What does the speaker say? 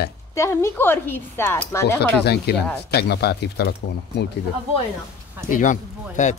Te mikor hívsz át? Már ne Posta 19. Tegnap áthívtalak volna. Múlt idő. A volna. Hát így van. Fel.